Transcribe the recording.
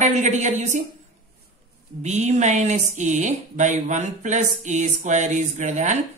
I will get here, you see, b minus a by 1 plus a square is greater than